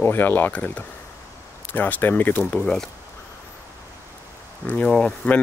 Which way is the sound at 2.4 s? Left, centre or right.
Centre.